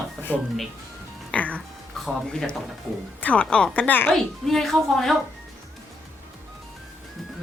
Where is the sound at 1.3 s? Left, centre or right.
Centre.